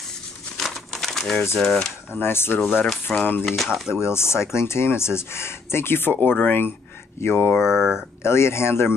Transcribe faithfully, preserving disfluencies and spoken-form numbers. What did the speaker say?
There's a, a nice little letter from the Hot Wheels cycling team. It says, thank you for ordering your Elliot Handler.